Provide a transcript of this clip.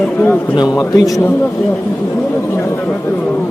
Пневматична.